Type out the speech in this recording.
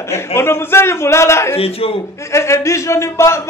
Ono muzeeyi mulala. Kyekyo. Edition.